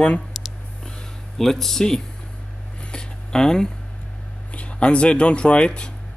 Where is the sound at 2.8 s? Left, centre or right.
Centre.